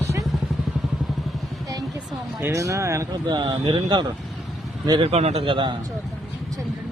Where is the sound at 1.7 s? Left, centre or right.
Right.